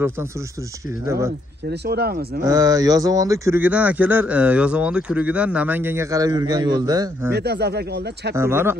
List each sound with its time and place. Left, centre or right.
1.7 s speech: right
2.4 s speech: centre
7.3 s speech: right
8.4 s speech: centre